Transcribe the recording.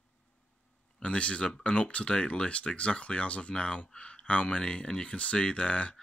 And this is an up-to-date list exactly as of now, how many, and you can see there.